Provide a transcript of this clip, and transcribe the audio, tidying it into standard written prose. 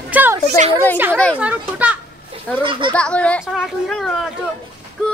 Kalau Syuting, syuting. Saru botak. Harus botak kowe. Ronaldo ireng, Ronaldo.